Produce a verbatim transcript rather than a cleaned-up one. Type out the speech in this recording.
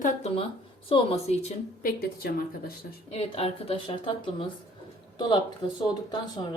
Tatlımı soğuması için bekleteceğim arkadaşlar. Evet arkadaşlar, tatlımız dolapta soğuduktan sonra.